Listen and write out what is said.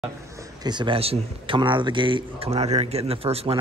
Okay, Sebastian, coming out of the gate, coming out here and getting the first win.